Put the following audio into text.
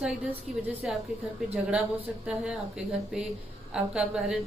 Outsiders की वजह से आपके घर पे झगड़ा हो सकता है, आपके घर पे आपका मैरिड।